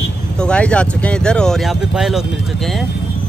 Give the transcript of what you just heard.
तो गाइस आ चुके हैं इधर और यहाँ पे भाई लोग मिल चुके हैं।